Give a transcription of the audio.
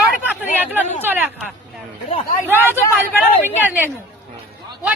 ఓడిపోతుంది ఎట్లా నుంచోలేక. రోజు 10 బిళ్ళలు మింగాను నేను.